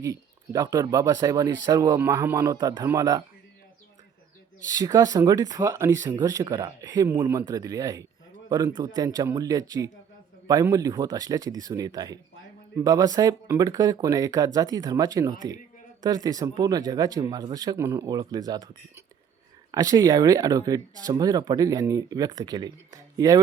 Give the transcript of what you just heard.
Doctor बाबासाहेबांनी सर्व महामानवता धर्माला शिका, संघटित व्हा आणि संघर्ष करा हे मूलमंत्र दिले आहे, परंतु त्यांच्या मूल्याची पायमल्ली होत असल्याचे दिसून येत आहे. बाबासाहेब आंबेडकर कोण्या एका जाती धर्माचे नव्हते, तर ते संपूर्ण जगाचे मार्गदर्शक म्हणून ओळखले जात होते, असे यावेळी ॲडव्होकेट संभाजीराव पाटील यांनी व्यक्त केले. यावेळी.